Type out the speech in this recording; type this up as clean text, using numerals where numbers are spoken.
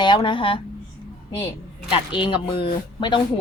แล้วนะคะ นี่ดัดเองกับมือไม่ต้องห่วง